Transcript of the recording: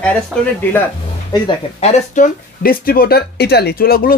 অ্যারিস্টনের dealer, এই যে দেখেন অ্যারিস্টন ডিস্ট্রিবিউটর ইটালি, চুলাগুলো।